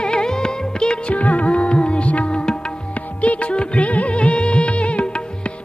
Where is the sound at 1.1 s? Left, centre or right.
Left.